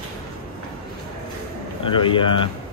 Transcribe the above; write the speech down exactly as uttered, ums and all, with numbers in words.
Rồi.